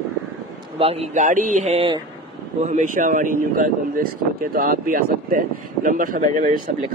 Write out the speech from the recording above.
बाकी गाड़ी है वो हमेशा हमारी new car complex की होती है, तो आप भी आ सकते हैं। नंबर सब एड्रेस सब लिखा।